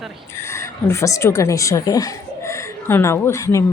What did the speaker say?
First ಗಣೇಶಗೆ ನಾವು ನಿಂಬೆ.